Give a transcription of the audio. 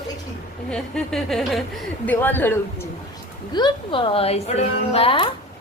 দেওয়াল ধরে উঠছে। Good boy Simba.